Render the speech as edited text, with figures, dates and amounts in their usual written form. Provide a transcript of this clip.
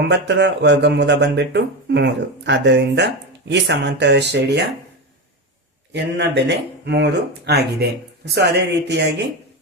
9ರ ವರ್ಗಮೂಲ ಬಂದ್ಬಿಟ್ಟು 3. ಆದ್ದರಿಂದ ಈ ಸಮಾಂತರ ಶ್ರೇಣಿಯ ಎನ್ನ ಬೆಲೆ 3 ಆಗಿದೆ. ಸೊ ಅದೇ ರೀತಿಯಾಗಿ.